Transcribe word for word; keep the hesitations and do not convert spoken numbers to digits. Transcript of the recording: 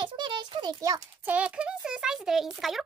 소개를 시켜드릴게요. 제 큰 인스 사이즈들 인스가 이렇게.